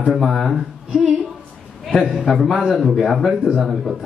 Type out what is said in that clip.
আপনার মা? হুম। হ্যাঁ, আপনার মা জানবো কে? আপনারই তো জানার কথা।